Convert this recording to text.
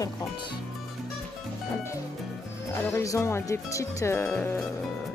Alors ils ont des petites.